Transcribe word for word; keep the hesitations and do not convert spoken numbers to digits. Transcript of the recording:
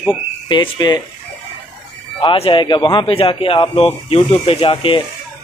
Facebook page पे आ जाएगा, वहाँ पे जाके आप लोग यूट्यूब पे जाके।